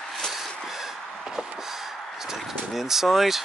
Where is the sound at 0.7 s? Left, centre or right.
Centre.